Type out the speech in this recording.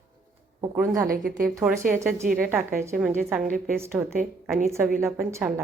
उकळून झाले की ते थोडेसे याच्यात जिरे टाकायचे, म्हणजे चांगली पेस्ट होते आणि चवीला पण छान लागते.